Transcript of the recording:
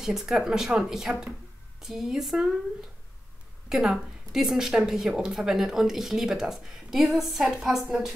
Ich jetzt gerade mal schauen. Ich habe diesen, genau, diesen Stempel hier oben verwendet und ich liebe das. Dieses Set passt natürlich.